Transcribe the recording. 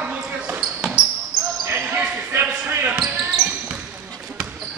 Danny Houston, step a screen.